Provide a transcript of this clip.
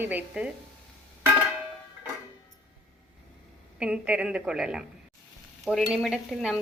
வைத்து பின் திறந்து கொள்ளலாம். ஒரு நிமிடத்தில் நாம்.